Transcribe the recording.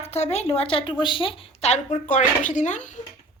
রাখতে হবে। লোহার চাটু বসিয়ে তার উপর কড়াই বসিয়ে দিলাম।